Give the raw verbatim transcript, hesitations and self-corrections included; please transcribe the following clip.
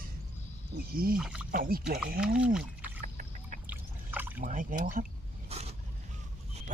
อุ้ยเอาอีกแล้ว มาอีกแล้วครับ